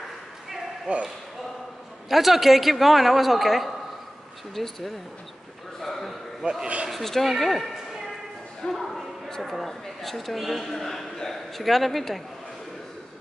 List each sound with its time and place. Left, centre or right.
0.9 s speech: right
2.0 s a man's voice: centre
5.8 s a sound: centre
6.4 s a man's voice: right
6.9 s a man's voice: centre